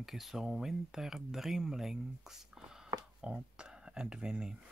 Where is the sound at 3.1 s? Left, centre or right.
Right.